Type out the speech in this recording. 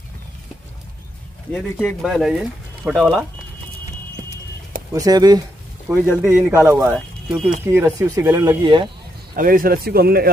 ये देखिए एक बैल है, ये छोटा वाला, उसे अभी कोई जल्दी ही निकाला हुआ है क्योंकि उसकी रस्सी उसके गले में लगी है। अगर इस रस्सी को हमने